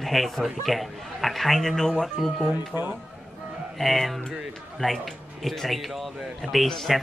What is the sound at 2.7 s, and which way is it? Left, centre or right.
Speech, right.